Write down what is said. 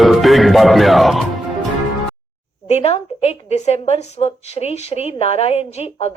प्रत्येक बातम्या. दिनांक 1 डिसेंबर स्व. श्री श्री नारायणजी.